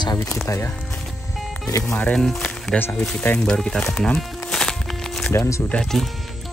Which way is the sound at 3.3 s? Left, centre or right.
Centre.